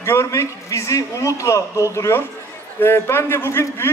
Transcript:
Görmek bizi umutla dolduruyor. Ben de bugün büyük